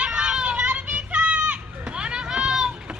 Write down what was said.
She gotta be tight.